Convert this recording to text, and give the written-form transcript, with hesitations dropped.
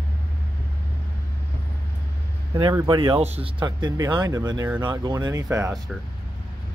And everybody else is tucked in behind them and they're not going any faster.